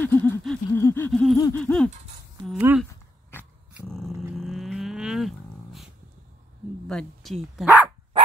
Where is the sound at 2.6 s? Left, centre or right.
Centre.